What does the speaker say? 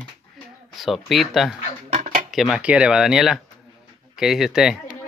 Sopita. ¿Qué más quiere, va, Daniela? ¿Qué dice usted?